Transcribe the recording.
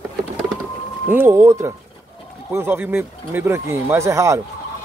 Uma ou outra põe os ovinhos meio branquinhos, mas é raro.